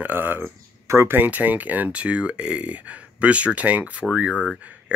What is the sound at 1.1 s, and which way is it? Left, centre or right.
Speech, right.